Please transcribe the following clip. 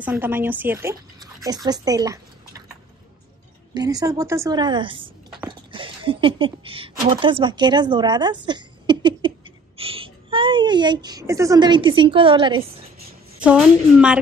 Son tamaño 7. Esto es tela. Vean esas botas doradas. Botas vaqueras doradas. Ay, ay, ay. Estas son de $25. Son marca.